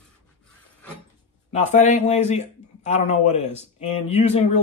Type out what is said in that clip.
Now, if that ain't lazy, I don't know what is. And using real